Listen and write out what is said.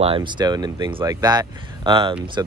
Limestone and things like that. So